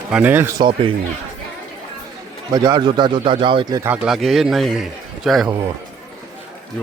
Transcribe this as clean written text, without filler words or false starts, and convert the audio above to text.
અને શોપિંગ. બજાર જોતા જોતા જાઓ એટલે થાક લાગે નહીં. જય હો.